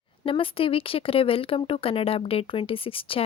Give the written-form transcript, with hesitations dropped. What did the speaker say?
ನಮಸ್ತೆ ವೀಕ್ಷಕರೇ, welcome to Kannada Update 26.